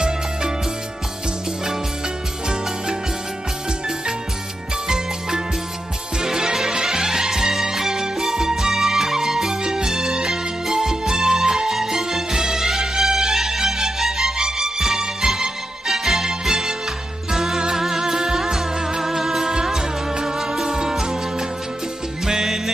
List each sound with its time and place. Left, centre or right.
4.8 s music: centre